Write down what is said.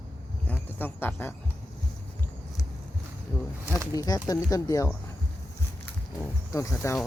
นะจะต้องตัดแล้ว ดูน่าจะมีแค่ต้นนี้ต้นเดียว โอ้ต้นสะเดา